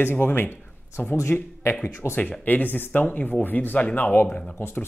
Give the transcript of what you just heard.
Desenvolvimento. São fundos de equity, ou seja, eles estão envolvidos ali na obra, na construção.